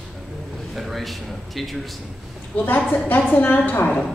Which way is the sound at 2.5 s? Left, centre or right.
Left.